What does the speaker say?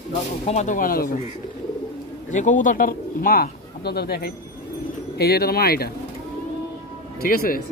ক্ষমা তো করে না লোক। যে কবুতরটার মা আপনাদের দেখাই, এই যে এটার মা, এটা ঠিক আছে।